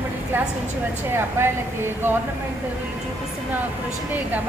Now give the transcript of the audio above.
Middle class నుంచి వచ్చే అబ్బాయిలకి గవర్నమెంట్ వీళ్ళు చూపిస్తున్న కృషిని.